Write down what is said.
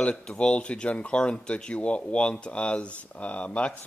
It the voltage and current that you want as maximum.